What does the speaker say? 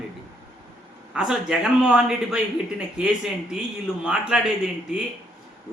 అసలు జగన్మోహన్ రెడ్డిపై పెట్టిన కేసు ఏంటి, వీళ్ళు మాట్లాడేది ఏంటి?